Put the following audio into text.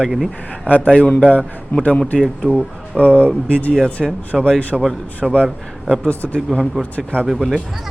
লাগেনি, তাই ওনরা মোটামুটি একটু বিজি আছে। সবাই সবার সবার প্রস্তুতি গ্রহণ করছে খাবে বলে।